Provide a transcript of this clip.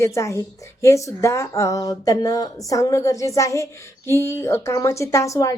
आहे. हे सुद्धा त्यांना सांगणं गरजेचं आहे की कामाचे तास वाढ.